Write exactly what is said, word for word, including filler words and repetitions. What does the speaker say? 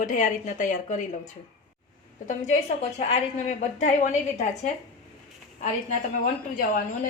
બધા આ રીતના તૈયાર કરી લઉં છું. તો તમે જોઈ શકો છો, આ રીતના મેં બધાય વણી લીધા છે. આ રીતના તમે વણતું જવાનું અને.